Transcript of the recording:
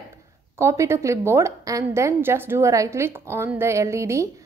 Copy to clipboard and then just do a right click on the LED.